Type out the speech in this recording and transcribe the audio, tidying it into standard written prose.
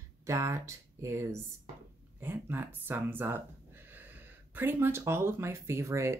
That is it. That sums up pretty much all of my favorite.